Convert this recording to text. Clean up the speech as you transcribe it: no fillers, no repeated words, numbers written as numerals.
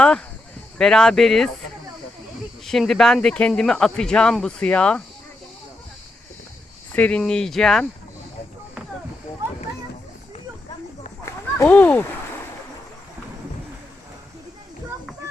Beraberiz. Şimdi ben de kendimi atacağım bu suya. Serinleyeceğim. Oo.